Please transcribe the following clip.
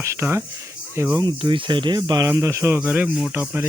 5টা এবং দুই সাইডে বারান্দা সহকারে মোট আপনার।